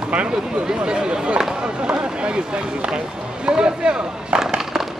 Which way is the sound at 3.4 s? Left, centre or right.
Right.